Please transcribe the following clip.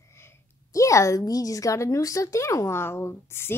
Yeah, we just got a new stuffed animal. I'll see.